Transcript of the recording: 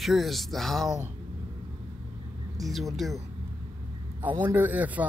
Curious to how these will do. I wonder if